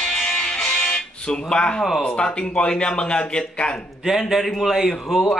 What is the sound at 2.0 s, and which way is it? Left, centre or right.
Speech, left.